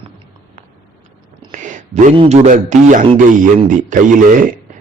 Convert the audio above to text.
வெஞ்சுடர் தீ அங்கை ஏந்தி, கையிலே